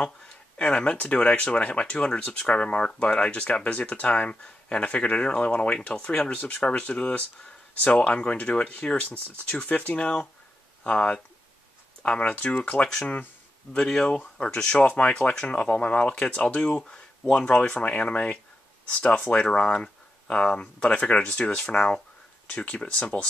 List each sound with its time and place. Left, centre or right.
0.6 s speech: left
12.8 s speech: centre
14.0 s speech: left
17.3 s speech: left
19.2 s speech: centre